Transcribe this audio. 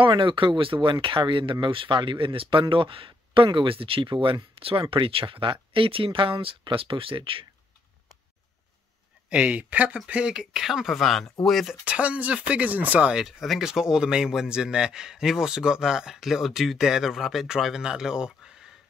Orinoco was the one carrying the most value in this bundle. Bungo was the cheaper one, so I'm pretty chuffed with that. £18 plus postage. A Peppa Pig camper van with tons of figures inside. I think it's got all the main ones in there. And you've also got that little dude there, the rabbit driving that little